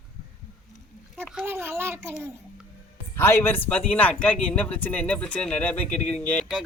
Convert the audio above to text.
இந்த பிள்ளை நல்லா இருக்கணும். ஹாய் வர்ஸ், பார்த்தீங்கன்னா அக்காவுக்கு என்ன பிரச்சனை என்ன பிரச்சனை நிறைய பேர் கேட்டுக்கிறீங்க. அக்கா.